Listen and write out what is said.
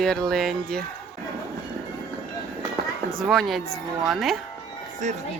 Ірленді. Дзвонять дзвони. Сир.